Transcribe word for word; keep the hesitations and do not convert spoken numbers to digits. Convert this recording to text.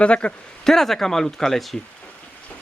Teraz jaka, teraz jaka malutka leci.